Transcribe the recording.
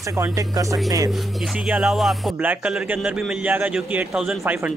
से कांटेक्ट कर सकते हैं। इसी के अलावा आपको ब्लैक कलर के अंदर भी मिल जाएगा जो कि 8500।